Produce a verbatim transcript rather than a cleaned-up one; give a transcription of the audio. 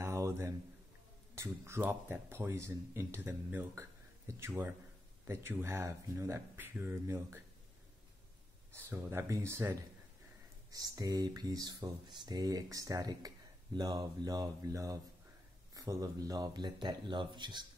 Allow them to drop that poison into the milk that you are, that you have, you know, that pure milk. So that being said, stay peaceful, stay ecstatic, love, love, love, full of love. Let that love just